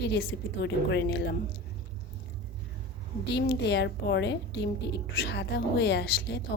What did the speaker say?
Recipe তৈরি করে নিলাম। ডিম দেওয়ার পরে ডিমটি একটু সাদা হয়ে আসলে।